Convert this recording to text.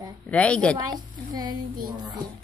Very good. Washington, D.C.